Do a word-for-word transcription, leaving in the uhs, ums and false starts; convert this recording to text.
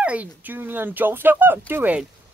Hey, Junior and Joseph, what are you doing?